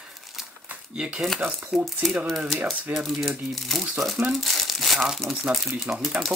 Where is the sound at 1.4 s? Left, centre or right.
Right.